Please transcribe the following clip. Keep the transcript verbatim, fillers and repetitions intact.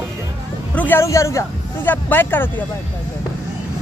रुक जा रुक जा रुक जा रुक जा, बैक करो तुझे, बैक बैक।